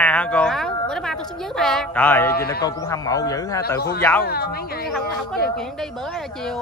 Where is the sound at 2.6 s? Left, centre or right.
Centre.